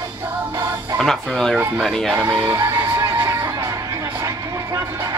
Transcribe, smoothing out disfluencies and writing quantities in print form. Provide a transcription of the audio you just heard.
I'm not familiar with many anime.